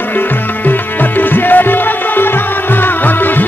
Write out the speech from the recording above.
وتی شیر پہ زورانا، وتی